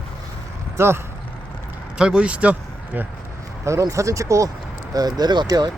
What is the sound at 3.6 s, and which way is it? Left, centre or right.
Speech, right.